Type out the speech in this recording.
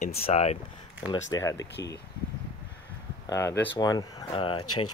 inside unless they had the key. This one, I changed.